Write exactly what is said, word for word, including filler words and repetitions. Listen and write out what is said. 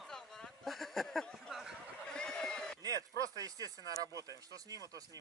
Нет, просто естественно работаем. Что сниму, то сниму.